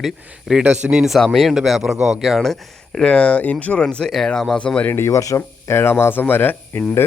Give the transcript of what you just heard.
റീടെസ്റ്റിന് ഇനി സമയമുണ്ട്. പേപ്പറൊക്കെ ഓക്കെയാണ്. ഇൻഷുറൻസ് 7-ാം മാസം വരെ ഉണ്ട്. ഈ വർഷം 7-ാം മാസം വരെ ഉണ്ട്.